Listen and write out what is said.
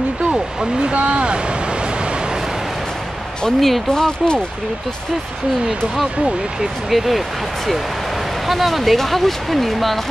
언니도 언니가 언니 일도 하고 그리고 또 스트레스 푸는 일도 하고 이렇게 두 개를 같이 해요. 하나만 내가 하고 싶은 일만.